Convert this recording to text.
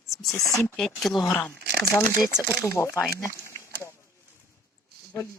77, 5 кілограм. Казали, здається, отого файне.